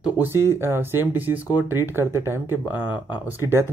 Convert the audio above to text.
तो उसी same disease को ट्रीट करते टाइम के उसकी डेथ।